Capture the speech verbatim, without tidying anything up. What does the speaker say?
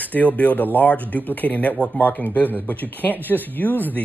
Still build a large duplicating network marketing business, but you can't just use these.